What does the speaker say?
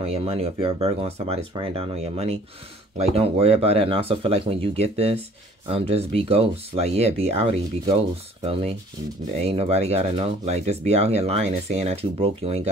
On your money, or if you're a Virgo and somebody's praying down on your money, like, don't worry about that. And I also feel like when you get this, just be ghost. Like, yeah, be outie, be ghost. Feel me? Ain't nobody gotta know. Like, just be out here lying and saying that you broke, you ain't got.